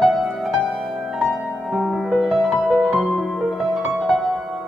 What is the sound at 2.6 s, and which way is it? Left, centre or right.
Music, right.